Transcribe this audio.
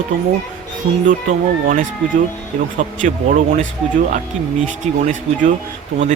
সুন্দরতম গণেশ পুজো এবং সবচেয়ে বড় গণেশ পুজো, আর কি মিষ্টি গণেশ পুজো তোমাদের।